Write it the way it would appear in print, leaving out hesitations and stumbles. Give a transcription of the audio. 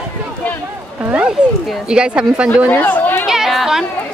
All right. You guys having fun doing this? Yeah, it's fun.